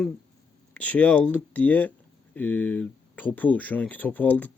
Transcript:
Şeyi aldık diye topu, şu anki topu aldık.